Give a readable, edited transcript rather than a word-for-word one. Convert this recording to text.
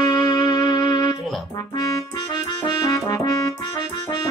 ठीक ना।